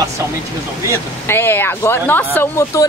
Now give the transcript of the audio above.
Parcialmente resolvido. É, agora, nossa, o motor.